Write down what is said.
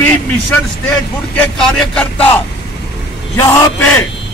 Mission statehood के कार्यकर्ता यहाँ पे।